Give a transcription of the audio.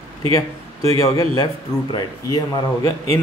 ठीक है, तो ये क्या हो गया, left root right, ये हमारा हो गया इन।